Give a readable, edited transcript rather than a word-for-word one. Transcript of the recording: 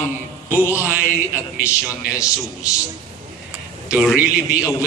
Buhay at misyon ni Jesus. To really be a